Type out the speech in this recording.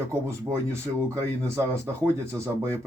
Якому Збройні Сили України зараз знаходяться за.